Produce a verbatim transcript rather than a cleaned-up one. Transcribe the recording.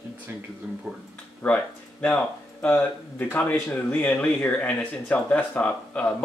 Heatsink is important. Right. Now, uh, the combination of the Lian Li here and this Intel desktop, uh,